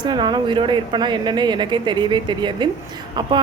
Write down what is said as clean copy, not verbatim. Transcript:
நானும் உயிரோடு இருப்பேனா என்னன்னு எனக்கே தெரியவே தெரியாது. அப்போ.